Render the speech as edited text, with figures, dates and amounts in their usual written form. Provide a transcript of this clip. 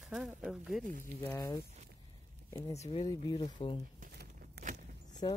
Kind of goodies, you guys. And it's really beautiful. So.